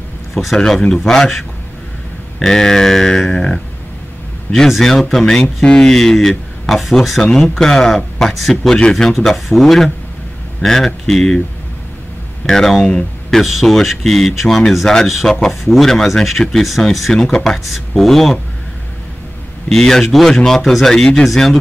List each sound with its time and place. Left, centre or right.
0.3 s speech: centre
0.6 s speech: centre
4.6 s speech: centre
8.6 s speech: centre
8.9 s speech: centre
12.4 s speech: centre
19.7 s speech: centre